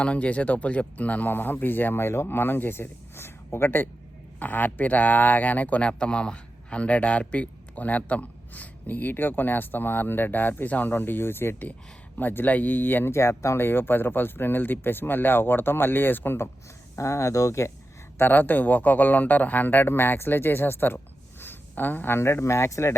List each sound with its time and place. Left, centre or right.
0.0 s speech: left
1.3 s speech: left
4.4 s a man's voice: left
5.9 s a man's voice: left
13.1 s speech: left
13.6 s speech: left
16.9 s speech: left
18.2 s a man's voice: left
21.4 s a sound: left
22.2 s speech: left